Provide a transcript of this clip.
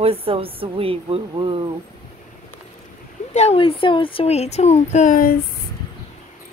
Was so sweet, woo woo. That was so sweet, Tonkas.